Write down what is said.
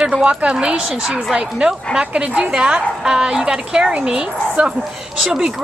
Her to walk on leash, and she was like, nope, not gonna do that. You got to carry me. So she'll be